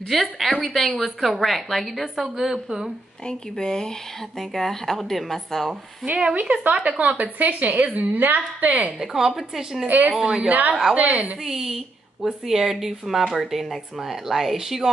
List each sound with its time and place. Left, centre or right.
0.1 s a woman's voice: centre
3.3 s a woman's voice: centre
6.7 s a woman's voice: right
9.0 s speech: centre
9.8 s a woman's voice: right
10.1 s speech: centre
10.5 s a woman's voice: right
11.4 s a woman's voice: centre